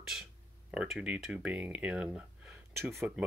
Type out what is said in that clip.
R2-D2 being in 2-foot